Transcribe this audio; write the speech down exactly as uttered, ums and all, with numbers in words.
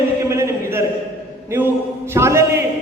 ವೇದಿಕೆ ಮೇಲೆ ನಿಮ್ಗೆ ಇದ್ದಾರೆ. ನೀವು ಶಾಲೆಯಲ್ಲಿ.